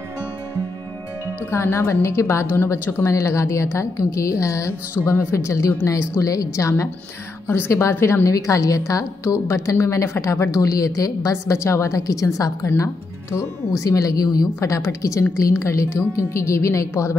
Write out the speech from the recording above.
तो खाना बनने के बाद दोनों बच्चों को मैंने लगा दिया था, क्योंकि सुबह में फिर जल्दी उठना है, स्कूल है, एग्ज़ाम है। और उसके बाद फिर हमने भी खा लिया था। तो बर्तन भी मैंने फटाफट धो लिए थे, बस बचा हुआ था किचन साफ़ करना, तो उसी में लगी हुई हूँ। फटाफट किचन क्लीन कर लेती हूँ, क्योंकि ये भी ना एक बहुत